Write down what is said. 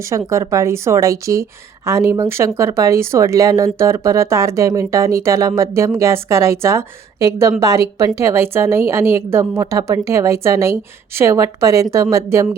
शंकरपाळी सोडायची आणि मग शंकरपाळी सोडल्यानंतर परत अर्ध्या मिनटांनी त्याला मध्यम गॅस करायचा. एकदम बारीक पण ठेवायचा नाही आणि एकदम मोठा पण ठेवायचा नाही. शेवटपर्यंत मध्यम.